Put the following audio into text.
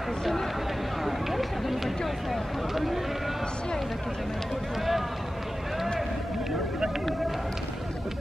でもさ、今日さ、1試合だけじゃない。